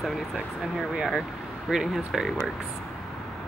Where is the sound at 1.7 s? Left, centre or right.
Centre.